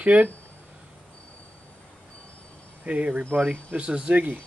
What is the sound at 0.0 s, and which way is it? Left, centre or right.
Speech, right.